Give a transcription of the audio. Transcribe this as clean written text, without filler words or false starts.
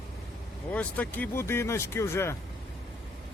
Ось такі будиночки вже.